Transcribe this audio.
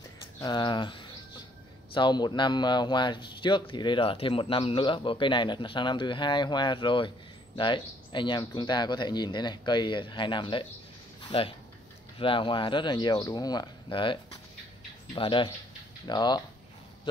Sau một năm hoa trước thì bây giờ thêm một năm nữa, và cây này là sang năm thứ hai hoa rồi. Đấy, anh em chúng ta có thể nhìn thấy này, cây 2 năm đấy. Đây, ra hoa rất là nhiều đúng không ạ? Đấy. Và đây, đó.